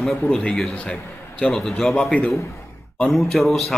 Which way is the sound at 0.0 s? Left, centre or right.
Centre.